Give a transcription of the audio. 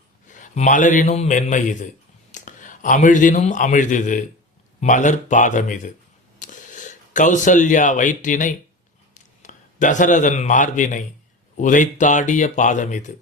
மலரினும் மென்மை இது, அமிழ்தினும் அமிழ்திது மலர் பாதமிது. கௌசல்யா வயிற்றினை தசரதன் மார்பினை உதைத்தாடிய பாதமிது.